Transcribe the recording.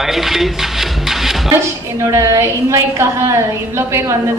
Smile, please. என்னோட இன்வைட்காக இவ்வளோ பேர் வந்தது.